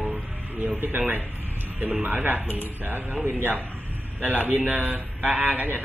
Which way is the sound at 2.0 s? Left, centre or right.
Right.